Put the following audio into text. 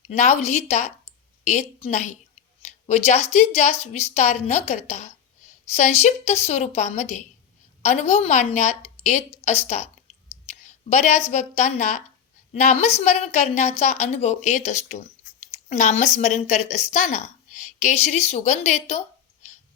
नाव लिहिता येत नाही व जास्तीत जास्त विस्तार न करता संक्षिप्त स्वरूपामध्ये अनुभव मांडण्यात येत असतात. बऱ्याच भक्तांना नामस्मरण करण्याचा अनुभव येत असतो. नामस्मरण करत असताना केशरी सुगंध येतो.